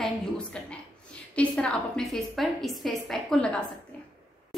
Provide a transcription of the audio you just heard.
Time use करना है। तो इस तरह आप अपने फेस पर इस फेस पैक को लगा सकते हैं।